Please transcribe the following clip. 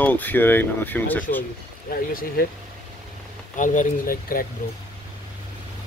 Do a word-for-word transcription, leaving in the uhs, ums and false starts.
Old Fiorano in a few I will show you. Yeah, you see here, all wiring is like crack, bro.